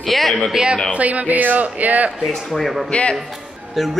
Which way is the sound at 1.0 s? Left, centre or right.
Right.